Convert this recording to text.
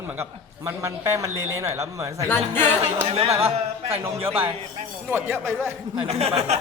เหมือนกับมันแป้งมันเละๆหน่อยแล้วเหมือนใส่ นั่นไง ใส่นมเยอะไปปะใส่นมเยอะไป หนวดเยอะไปด้วย ใส่นมเยอะไป